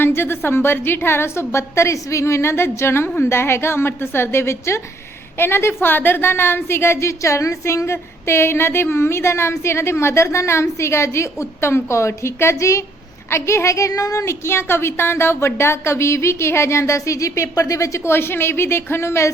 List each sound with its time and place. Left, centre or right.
0.0 s a woman's voice: left